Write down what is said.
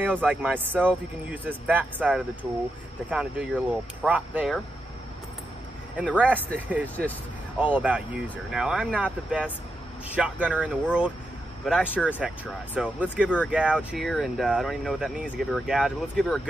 Like myself, you can use this back side of the tool to kind of do your little prop there. And the rest is just all about user. Now, I'm not the best shotgunner in the world, but I sure as heck try. So let's give her a gouge here, and I don't even know what that means to give her a gouge, but let's give her a